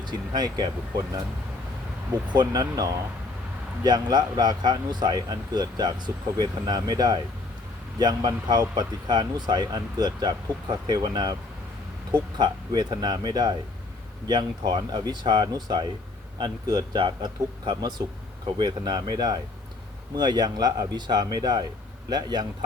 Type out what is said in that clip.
ชินให้แก่บุคคลนั้น บุคคลนั้นหนอ ยังละราคะนุสัยอันเกิดจากสุขเวทนาไม่ได้ ยังบรรเทาปฏิฆานุสัยอันเกิดจากทุกขเวทนาไม่ได้ ยังถอนอวิชชานุสัยอันเกิดจากอทุกขมสุขเวทนาไม่ได้ เมื่อยังละอวิชชาไม่ได้ และยังท